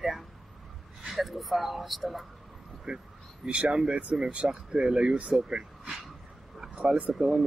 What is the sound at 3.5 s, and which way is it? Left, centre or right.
Speech, right.